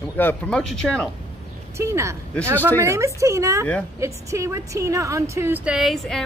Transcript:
Promote your channel. Tina. This is Tina. My name is Tina. Yeah. It's Tea with Tina on Tuesdays, and